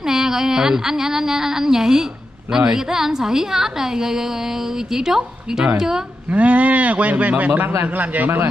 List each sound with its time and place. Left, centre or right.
0.0 s a sound: centre
6.3 s speech: right
7.6 s a man's voice: right